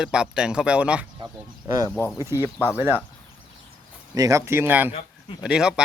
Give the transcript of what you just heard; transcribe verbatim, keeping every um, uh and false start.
ปรับแต่งเข้าไปเอาเนาะ ครับผม เออบอกวิธีปรับไว้แล้ว นี่ครับทีมงานสวัสดีครับ